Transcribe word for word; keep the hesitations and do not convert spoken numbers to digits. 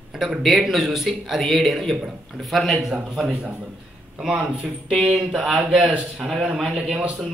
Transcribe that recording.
అంటే ఒక డేట్ను చూసి అది ఏ డేనో చెప్పడం. అంటే for example for example come on fifteenth August అనగానే మైండ్లోకి ఏమొస్తుంది?